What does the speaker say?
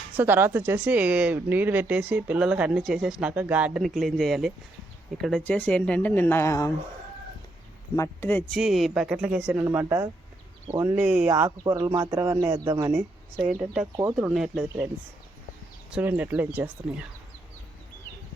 So తర్వాత వచ్చేసి నీళ్ళు పెట్టేసి పిల్లలకి అన్నీ చేసేసినాక గార్డెన్ క్లీన్ చేయాలి. ఇక్కడ వచ్చేసి ఏంటంటే నిన్న మట్టి తెచ్చి బకెట్లకి వేసాను అనమాట. ఓన్లీ ఆకుకూరలు మాత్రమే వేద్దామని. సో ఏంటంటే కోతులు ఉండట్లేదు ఫ్రెండ్స్, చూడండి ఎట్లా ఏం చేస్తున్నాయో.